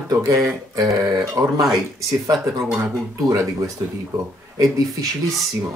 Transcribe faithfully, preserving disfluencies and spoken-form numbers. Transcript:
Che eh, ormai si è fatta proprio una cultura di questo tipo. È difficilissimo.